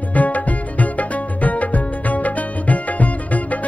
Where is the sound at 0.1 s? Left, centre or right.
Left.